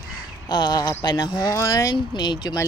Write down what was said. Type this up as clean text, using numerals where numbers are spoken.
Panahon, medyo.